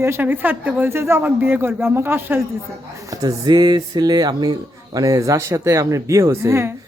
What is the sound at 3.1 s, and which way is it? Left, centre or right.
Speech, right.